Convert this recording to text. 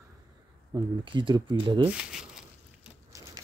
Mana buni kiydirib qo'yiladi.